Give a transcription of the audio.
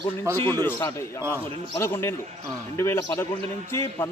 నుంచి స్టార్ట్ అయ్యి మాకు 11 ఏళ్ళు, 2011 నుంచి.